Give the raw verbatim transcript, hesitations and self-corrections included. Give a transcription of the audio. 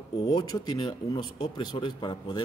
U ocho tiene unos opresores para poder